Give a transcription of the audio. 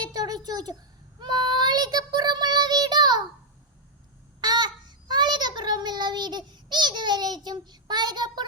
ചോദിച്ചു, മാളികപ്പുറമുള്ള വീടോ? ആ മാളികപ്പുറമുള്ള വീട്. നീ ഇതുവരേക്കും മാളികപ്പുറം.